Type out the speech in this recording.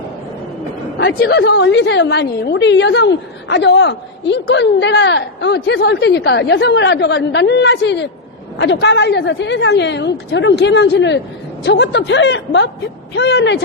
아, 찍어서 올리세요, 많이. 우리 여성 아주 인권 내가 제소할 테니까 여성을 아주 낱낱이 아주 까발려서 세상에 저런 개망신을 저것도 표현의.